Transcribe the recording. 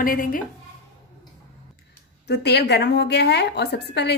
होने देंगे। तो तेल गर्म हो गया है और सबसे पहले।